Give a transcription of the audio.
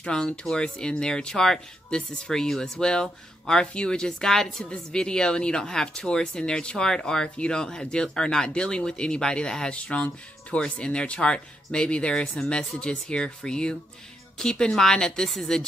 Strong Taurus in their chart, this is for you as well. Or if you were just guided to this video and you don't have Taurus in their chart, or if you are not dealing with anybody that has strong Taurus in their chart, maybe there are some messages here for you. Keep in mind that this is a